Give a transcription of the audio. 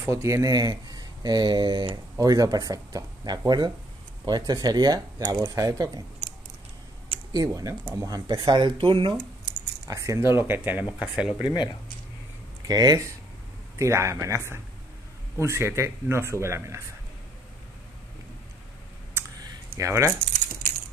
Tiene oído perfecto, ¿de acuerdo? Pues este sería la bolsa de token. Y bueno, vamos a empezar el turno haciendo lo que tenemos que hacer lo primero, que es tirar amenaza. Un 7 no sube la amenaza. Y ahora